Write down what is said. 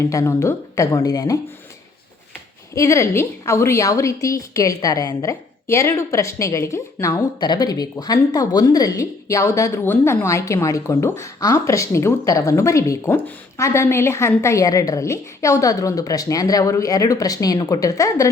ಅನ್ನೊಂದು ತಗೊಂಡಿದ್ದೇನೆ. ಇದರಲ್ಲಿ ಅವರು ಯಾವ ರೀತಿ ಕೇಳ್ತಾರೆ ಅಂದರೆ, ಎರಡು ಪ್ರಶ್ನೆಗಳಿಗೆ ನಾವು ಉತ್ತರ ಬರಿಬೇಕು. ಹಂತ ಒಂದರಲ್ಲಿ ಯಾವುದಾದ್ರೂ ಒಂದನ್ನು ಆಯ್ಕೆ ಮಾಡಿಕೊಂಡು ಆ ಪ್ರಶ್ನೆಗೆ ಉತ್ತರವನ್ನು ಬರಿಬೇಕು. ಆದ ಮೇಲೆ ಹಂತ ಎರಡರಲ್ಲಿ ಯಾವುದಾದ್ರೂ ಒಂದು ಪ್ರಶ್ನೆ, ಅಂದರೆ ಅವರು ಎರಡು ಪ್ರಶ್ನೆಯನ್ನು ಕೊಟ್ಟಿರ್ತಾರೆ, ಅದರಲ್ಲಿ.